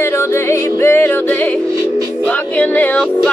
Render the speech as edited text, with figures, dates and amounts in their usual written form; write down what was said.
Better day, better day. Fucking hell.